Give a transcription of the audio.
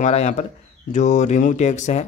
हमारा यहाँ पर जो रिमूव टेक्स्ट है।